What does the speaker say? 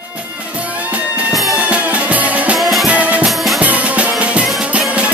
(no speech)